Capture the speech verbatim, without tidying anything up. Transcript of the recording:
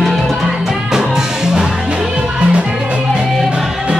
(no speech)